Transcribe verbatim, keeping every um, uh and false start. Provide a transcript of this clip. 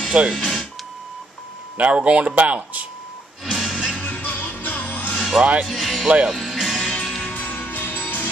Two. Now we're going to balance. Right, left.